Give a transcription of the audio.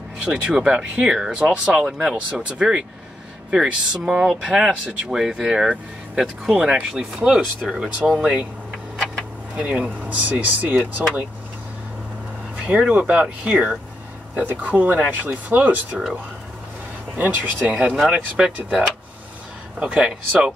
Actually to about here. It's all solid metal, so it's a very, very small passageway there that the coolant actually flows through. It's only, I can't even see it, it's only from here to about here that the coolant actually flows through. Interesting, I had not expected that. Okay, so